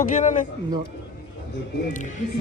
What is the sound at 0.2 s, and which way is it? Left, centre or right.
Speech, left.